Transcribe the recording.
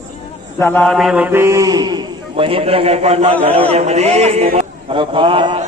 सलामी होती महेंद्र गायकवाडला घडवण्यामध्ये खरोखर.